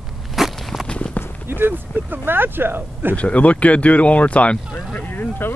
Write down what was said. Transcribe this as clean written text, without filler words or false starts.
You didn't spit the match out. It looked good. Do it one more time. You didn't tell.